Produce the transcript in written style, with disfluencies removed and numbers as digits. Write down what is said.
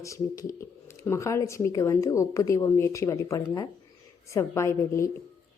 மகாலட்சுமிக்கு வந்து ஒப்பு தீபம் ஏற்றி வழிபடுங்க செவ்வாய் வெள்ளி.